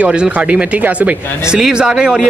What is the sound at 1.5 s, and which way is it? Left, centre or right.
Speech, centre.